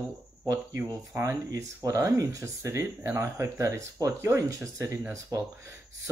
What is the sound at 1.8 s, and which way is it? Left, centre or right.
Speech, right.